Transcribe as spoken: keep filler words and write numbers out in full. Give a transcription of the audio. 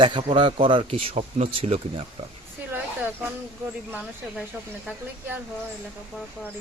লেখাপড়া করার কি স্বপ্ন ছিল কিনা আপনার? ছিলই তো, এখন গরিব মানুষের ভাই স্বপ্নে থাকলে কি আর হয়, লেখাপড়া করার।